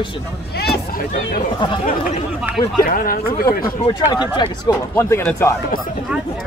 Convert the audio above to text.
I don't know. Can't answer the question. We're trying to keep track of score, one thing at a time.